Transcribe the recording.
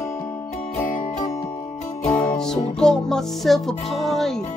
So I got myself a pint.